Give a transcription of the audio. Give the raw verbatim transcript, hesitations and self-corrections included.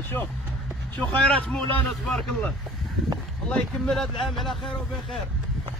شوف شوف خيرات مولانا تبارك الله، الله يكمل هذا العام على خير وبخير.